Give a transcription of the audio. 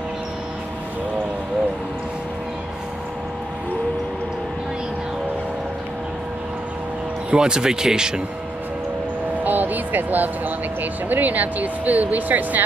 He wants a vacation. Oh, these guys love to go on vacation. We don't even have to use food. We start snapping.